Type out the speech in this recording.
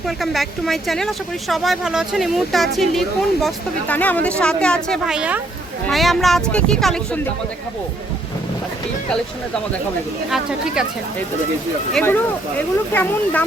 Welcome back to my channel. আশা করি সবাই ভালো আছেন। এই মুহূর্তে আছি লিখন বস্ত্রবিতানে। আমাদের সাথে আছে ভাইয়া। ভাইয়া, আমরা আজকে কি কালেকশন জামা দেখাবো? আজকে ঈদ কালেকশনের জামা দেখাবো এগুলো। আচ্ছা, ঠিক আছে। এই তো। এগুলো কেমন দাম?